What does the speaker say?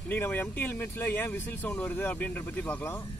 இன்னைக்கு நம்ம எம்டி ஹெல்மெட்ஸ்ல ஏன் விசில் சவுண்ட் வருது அப்படின்ற பத்தி பார்க்கலாம்.